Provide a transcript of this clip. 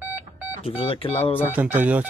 Yo creo de aquel lado, ¿verdad? 78.